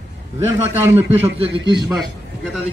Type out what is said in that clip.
Δεν θα κάνουμε πίσω από τις διεκδικήσεις μας για τα